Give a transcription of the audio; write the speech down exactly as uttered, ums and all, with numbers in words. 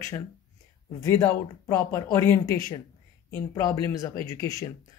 Without proper orientation in problems of education.